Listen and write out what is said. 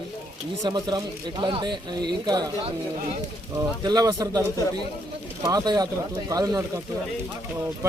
ఈ సంవత్సరం ఎట్లా అంటే ఇంకా తెల్ల వస్త్రధారణతోటి పాదయాత్రతో కాలినడకతో.